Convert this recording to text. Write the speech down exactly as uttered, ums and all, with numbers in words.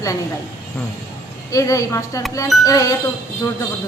Plan এরাই। হুম। এরাই master plan, এরাই এত জোর জবরদস্তি।